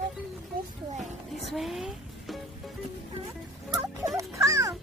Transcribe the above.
This way. This way. Come.